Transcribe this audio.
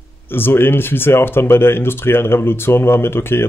So ähnlich wie es ja auch dann bei der industriellen Revolution war mit, okay,